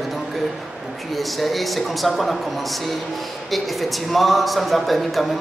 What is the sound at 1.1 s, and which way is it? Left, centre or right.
Speech, centre.